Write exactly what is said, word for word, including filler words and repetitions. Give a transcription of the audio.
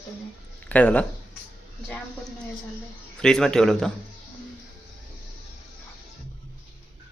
काय झालं? जॅम पूर्ण हे झालंय. फ्रीजमध्ये ठेवलं होतं.